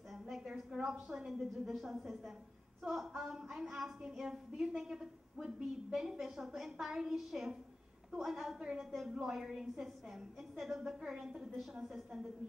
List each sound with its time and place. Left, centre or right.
0.1 s a sound: centre
0.7 s a woman's voice: centre
8.5 s a woman's voice: centre